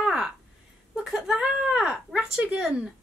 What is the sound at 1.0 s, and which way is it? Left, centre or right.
Speech, centre.